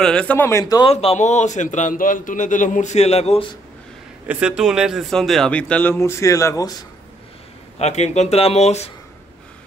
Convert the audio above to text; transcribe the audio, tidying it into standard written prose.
Bueno, en este momento vamos entrando al túnel de los murciélagos. Este túnel es donde habitan los murciélagos. Aquí encontramos